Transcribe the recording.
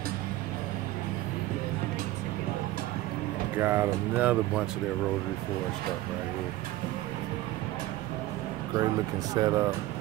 Got another bunch of that rotary forge stuff right here. Great looking setup.